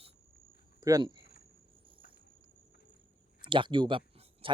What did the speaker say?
เพื่อน อยากอยู่แบบ